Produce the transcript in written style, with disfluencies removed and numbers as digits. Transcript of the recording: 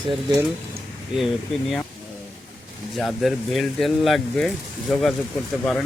Bell premium. যাদের bell টেল লাগবে যোগাযোগ করতে পারেন।